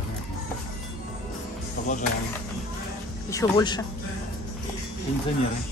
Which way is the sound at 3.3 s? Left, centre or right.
Centre.